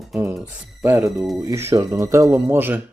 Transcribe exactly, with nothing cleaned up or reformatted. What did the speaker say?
Спереду. І що ж, Донателло може.